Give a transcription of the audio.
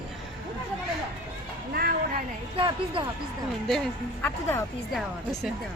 না, ওঠায় নাই। পিস দাও, পিস দাও, আটটু দাও, পিস দাও, পিস দাও।